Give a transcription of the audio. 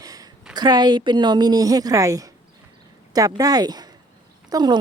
ใครเป็นนอมินีให้ใคร จับได้ ต้องลง